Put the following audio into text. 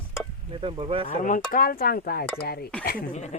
नाही तर बरोबर. अरे मग काल सांगता चारी.